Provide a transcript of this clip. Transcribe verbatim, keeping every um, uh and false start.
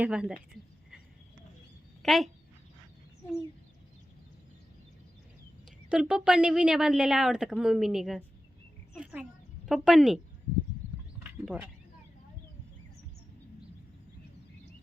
बांधायचं काय तुला? पप्पांनी विण्या बांधलेल्या आवडतं का मम्मीनी ग? पप्पांनी. बर.